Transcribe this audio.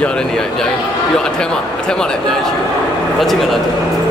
ရတဲ့နေရာအများကြီးပြီးတော့အထက်မှာလည်းအများကြီးရှိတယ်။သွားကြည့်မလားကျွန်တော်။